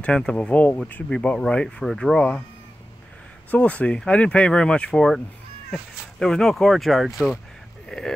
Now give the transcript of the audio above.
Tenth of a volt, which should be about right for a draw. So we'll see. I didn't pay very much for it. There was no core charge, so.